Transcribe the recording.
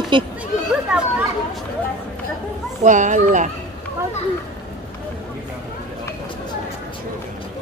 Wahala.